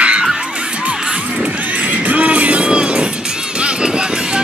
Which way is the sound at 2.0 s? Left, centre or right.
Right.